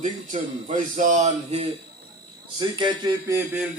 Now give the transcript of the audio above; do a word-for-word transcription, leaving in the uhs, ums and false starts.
Ding chun vaizan hi C K T P building.